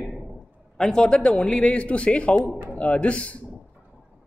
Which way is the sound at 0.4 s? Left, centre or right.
Centre.